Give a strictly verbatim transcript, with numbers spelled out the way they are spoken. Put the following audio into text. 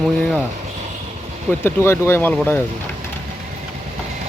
মুইঙা প্রত্যেক টুকাই টুকাই মাল পটাই আছে।